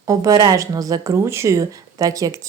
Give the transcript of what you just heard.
Обережно закручую, так як